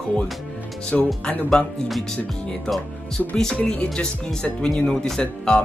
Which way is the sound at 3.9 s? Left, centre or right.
Centre.